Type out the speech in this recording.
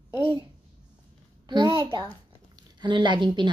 Bread. Ano laging